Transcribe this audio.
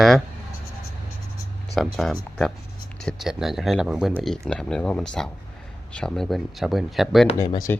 33 กับ 77นะอยากให้ระวังเบิ้ลมาอีกนะครับในรอบวันเสาร์ ชอบไม่เบิ้ลชอบเบิ้ลแคปเบิ้ลในมาเช็ค